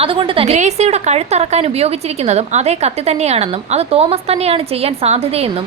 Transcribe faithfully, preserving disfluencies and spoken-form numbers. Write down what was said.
അതുകൊണ്ട് തന്നെ ഗ്രേസിയുടെ കഴുത്തറക്കാൻ ഉപയോഗിച്ചിരിക്കുന്നതും അതേ കത്തി തന്നെയാണെന്നും അത് തോമസ് തന്നെയാണ് ചെയ്യാൻ സാധ്യതയെന്നും.